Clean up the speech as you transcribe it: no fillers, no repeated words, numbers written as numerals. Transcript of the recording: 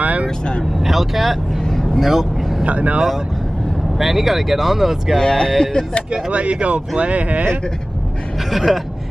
First time. Hellcat? Nope. No? Man, you gotta get on those guys. Yeah. Let you go play, hey?